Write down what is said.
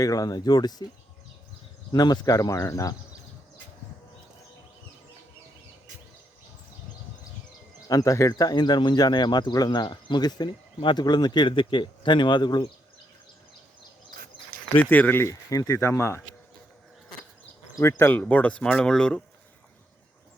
ಕೈಗಳನ್ನು ಜೋಡಿಸಿ ನಮಸ್ಕಾರ ಮಾಡೋಣ. ಅಂತ ಹೇಳ್ತಾ ಇಂದಿನ ಮುಂಜಾನೆಯ ಮಾತುಗಳನ್ನು ಮುಗಿಸ್ತೀನಿ. ಮಾತುಗಳನ್ನು ಕೇಳಿದ್ದಕ್ಕೆ ಧನ್ಯವಾದಗಳು. ಪ್ರೀತಿ ಇರಲಿ. ಇಂತಿ ತಮ್ಮ ವಿಠಲ್ ಬೋಡಸ್ ಮಾಳಮಳ್ಳೂರು.